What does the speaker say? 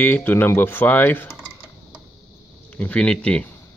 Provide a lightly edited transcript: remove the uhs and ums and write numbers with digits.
To number 5, infinity.